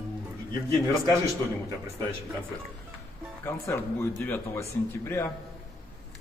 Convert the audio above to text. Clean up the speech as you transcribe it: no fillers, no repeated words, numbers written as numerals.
Евгений, расскажи что-нибудь о предстоящем концерте. Концерт будет 9 сентября.